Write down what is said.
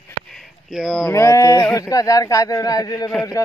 क्या बात है। मैं उसका जान खाते हो ना, इसीलिए मैं उसका।